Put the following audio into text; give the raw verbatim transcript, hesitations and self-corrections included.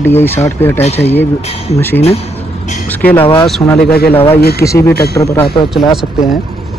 D I साठ पे attach है ये मशीन। उसके अलावा सोनालिका के अलावा ये किसी भी ट्रैक्टर पर आप चला सकते हैं।